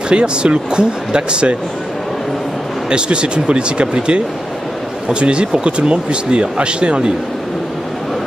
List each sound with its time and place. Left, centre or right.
0.1 s speech: right
2.9 s speech: right